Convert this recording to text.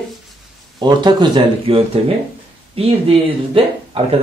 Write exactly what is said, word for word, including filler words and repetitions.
Ortak özellik yöntemi. Bir diğeri de arkadaşlar.